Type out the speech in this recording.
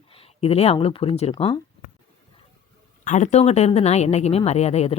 இதுலேயே அவங்களுக்கு புரிஞ்சிருக்கும். அடுத்தவங்ககிட்ட இருந்து நான் என்றைக்குமே மரியாதை.